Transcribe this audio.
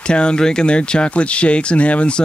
Town drinking their chocolate shakes and having some